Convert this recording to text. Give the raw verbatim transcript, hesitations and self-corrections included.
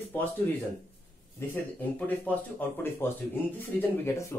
Positive region. This is input is positive, output is positive. In this region we get a slope.